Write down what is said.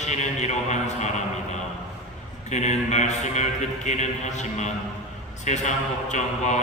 씨는 이러한 사람이다. 그는 말씀을 듣기는 하지만 세상 걱정과